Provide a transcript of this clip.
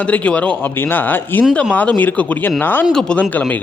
மதுரைக்கு வரோம் அப்படின்னா, இந்த மாதம் இருக்கக்கூடிய 4 புதன்கிழமை.